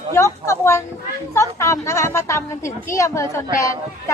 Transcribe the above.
ยกขบวนส้มตำนะคะ มาตำกันถึงที่อำเภอชนแดน